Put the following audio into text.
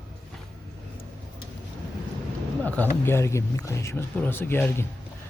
Bakalım gergin mi kayışımız? Burası gergin.